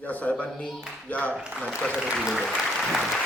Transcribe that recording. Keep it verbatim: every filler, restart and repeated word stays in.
या साहेबांनी या नाटकासाठी दिलेले आहे.